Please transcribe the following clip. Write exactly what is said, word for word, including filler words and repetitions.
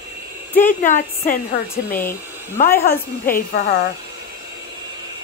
Did not send her to me. My husband paid for her.